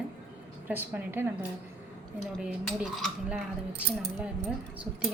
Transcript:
Press பண்ணிவிட்டு நம்ம இதனுடைய மூடி இருக்குது பார்த்தீங்களா, அதை வச்சு நல்லா நம்ம சுற்றி.